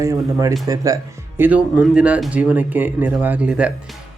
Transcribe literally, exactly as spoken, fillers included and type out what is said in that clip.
ಮಾಡಿ ಸ್ನೇಹಿತರೆ. ಇದು ಮುಂದಿನ ಜೀವನಕ್ಕೆ ನೆರವಾಗಲಿದೆ.